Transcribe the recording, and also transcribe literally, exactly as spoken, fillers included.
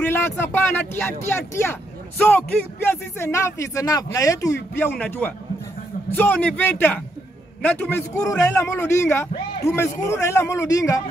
Relax, hapana, tia tia tia. So ki- pia sisi enough is enough, na yetu pia unajua. So ni vita, na tumeshukuru Raila Amolo Odinga, tumeshukuru Raila Amolo Odinga.